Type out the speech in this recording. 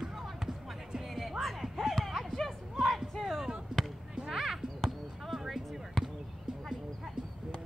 Oh, I just want to hit it. Want to hit it. I just want to. Ah! How about right to her? Honey, cut.